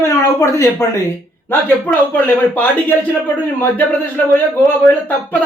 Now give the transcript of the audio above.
ఏమైనా అవుపడితే చెప్పండి. నాకు ఎప్పుడు అవుపడలేదు. మరి పార్టీ గెలిచినప్పుడు నేను మధ్యప్రదేశ్లో పోయా, గోవా పోయా తప్ప.